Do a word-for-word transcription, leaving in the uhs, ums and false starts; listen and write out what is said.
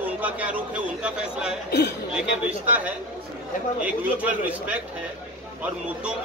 उनका क्या रुख है, उनका फैसला है, लेकिन रिश्ता है, एक म्यूचुअल रिस्पेक्ट है और मुद्दों।